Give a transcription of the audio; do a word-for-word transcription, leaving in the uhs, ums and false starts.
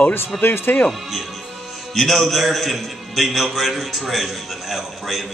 Otis produced him. Yeah. You know, there can be no greater treasure than have a praying